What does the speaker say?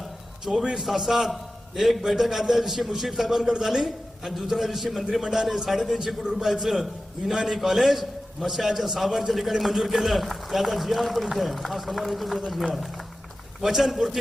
24 तासात एक बैठक आदल्या दिवशी मुश्रीफ साहेबांकडे झाली आणि दुसऱ्या दिवशी मंत्रिमंडळाने 350 कोटी रुपयाचं युनानी कॉलेज मशाच्या सावरच्या ठिकाणी मंजूर केलं. त्याचा GR पण इथे आहे, हा समोर येतो त्याचा GR. वचनपूर्ती.